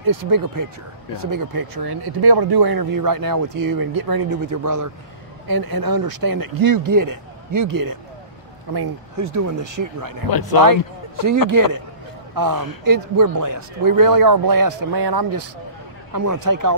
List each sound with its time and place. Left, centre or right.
0.0 s speech: right
10.3 s speech: left
10.6 s a man's voice: right
12.4 s speech: right